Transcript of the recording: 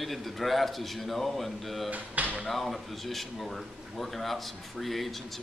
Completed the draft, as you know, and we're now in a position where we're working out some free agents.